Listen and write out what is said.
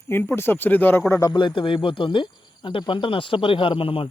Input subsidy ద్వారా కూడా డబ్బులు అయితే వేయబోతోంది. అంటే పంట నష్టపరిహారం అన్నమాట.